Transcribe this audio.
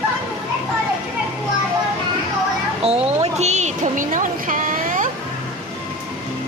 โอ้ยที่เทอร์มินอลครับ